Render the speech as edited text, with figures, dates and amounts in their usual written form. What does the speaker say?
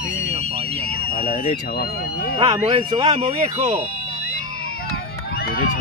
A la derecha, vamos. Vamos, Enzo, vamos, viejo. Derecha.